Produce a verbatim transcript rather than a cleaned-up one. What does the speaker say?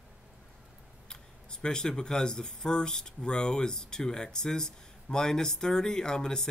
Especially because the first row is two x's minus thirty. I'm gonna say